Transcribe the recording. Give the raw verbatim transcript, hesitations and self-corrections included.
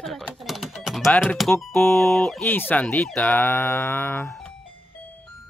Barcoco y Sandita.